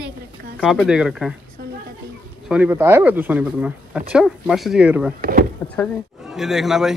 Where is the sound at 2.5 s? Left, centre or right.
Centre.